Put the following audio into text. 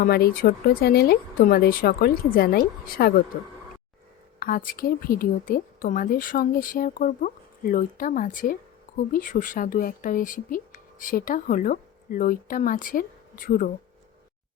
আমার এই ছোট্ট চ্যানেলে তোমাদের সকলকে জানাই স্বাগত। আজকের ভিডিওতে তোমাদের সঙ্গে শেয়ার করব লইট্টা মাছের খুবই সুস্বাদু একটা রেসিপি, সেটা হলো লইট্টা মাছের ঝুড়ো।